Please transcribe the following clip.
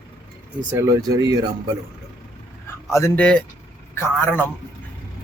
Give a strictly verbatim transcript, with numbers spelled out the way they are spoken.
ഈ സൈഡിലൊരു ചെറിയൊരു അമ്പലമുണ്ട്. അതിന്റെ കാരണം.